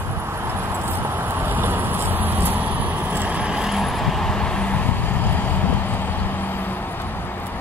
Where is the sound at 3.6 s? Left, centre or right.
Centre; by 6.7 s left.